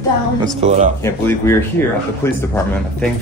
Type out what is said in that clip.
Down. Let's fill it up. Can't believe we are here at the police department. I think